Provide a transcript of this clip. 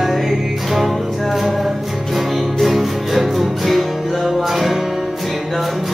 ของเธอ ยังคงคิดและหวังให้นำ